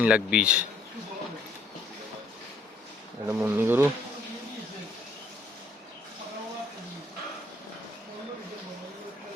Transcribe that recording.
3,20,000। এটা মুন্নি গরু।